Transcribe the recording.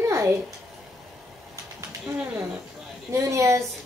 Night. I don't know. Nunez.